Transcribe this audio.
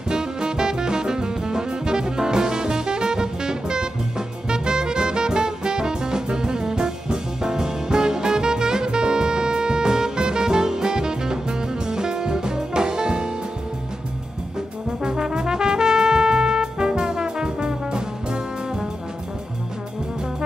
(no speech)